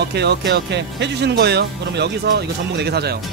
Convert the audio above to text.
오케이, 오케이, 오케이. 해주시는 거예요. 그러면 여기서 이거 전복 4개 사자요.